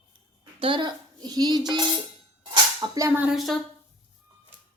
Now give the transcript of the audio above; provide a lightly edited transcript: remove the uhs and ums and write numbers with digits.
तर ही जी आपल्या महाराष्ट्रात.